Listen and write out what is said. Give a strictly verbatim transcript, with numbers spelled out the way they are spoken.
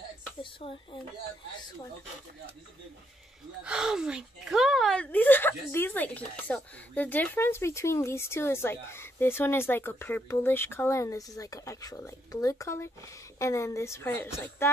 This one and this one. Oh my god, these are, these like, so the difference between these two is like this one is like a purplish color and this is like an actual like blue color, and then this part is like that.